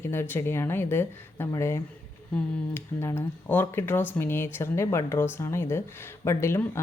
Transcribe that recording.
ഒരു ചെടിയാണ് ഇത്. നമ്മുടെ എന്താണ് ഓർക്കിഡ് റോസ് മിനിയേച്ചറിന്റെ ബഡ് റോസാണ് ഇത്. ബഡിലും.